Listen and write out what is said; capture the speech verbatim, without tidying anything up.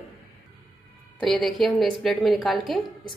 तो ये देखिए हमने इस प्लेट में निकाल के इस।